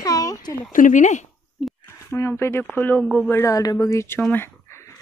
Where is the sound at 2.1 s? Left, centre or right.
Left.